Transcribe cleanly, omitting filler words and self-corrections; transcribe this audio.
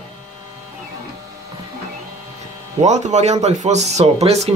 O altă variantă ar fi fost să opresc.